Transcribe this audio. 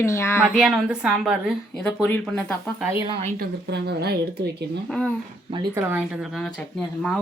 மதியானம் வந்து சாம்பார் ஏதோ பொரியல் பண்ண தப்பா காயெல்லாம் வாங்கிட்டு வந்திருக்குறாங்க. அதெல்லாம் எடுத்து வைக்கணும். மல்லித்தழை வாங்கிட்டு வந்திருக்காங்க. சட்னி மாவு.